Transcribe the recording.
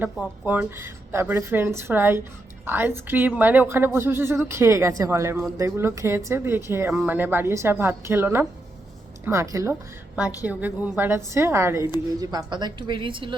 Popcorn, তারপরে French fry, ice cream, মানে ওখানে বসে বসে শুধু খেয়ে গেছে হলের মধ্যে। এগুলো খেয়েছে, দিয়ে খেয়ে মানে বাড়ি এসে আর ভাত খেলো না, মা খেলো, মা খেয়ে ওকে ঘুম পাড়াচ্ছে। আর এইদিকে ওই যে বাপ্পাদা একটু বেরিয়েছিল।